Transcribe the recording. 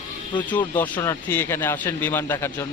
প্রচুর দর্শনার্থী এখানে আসেন বিমান দেখার জন্য।